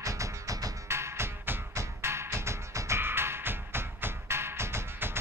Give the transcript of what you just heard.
(no speech)